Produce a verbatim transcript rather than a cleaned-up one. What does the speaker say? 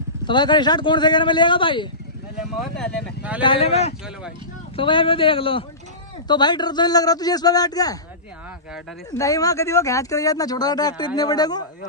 तो भाई कर स्टार्ट, कौन से गियर में लेगा भाई? पहले में। पहले में। चलो भाई। तो भाई अभी देख लो। तो भाई डर तो नहीं लग रहा तुझे इस पर बैठ के? हाँ, क्या डर नहीं वहाँ कभी वो खींच कर इतना छोटा ट्रैक्टर इतने बड़े को।